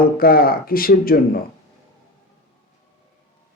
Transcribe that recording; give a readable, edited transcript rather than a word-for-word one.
হালকা কিসের জন্য?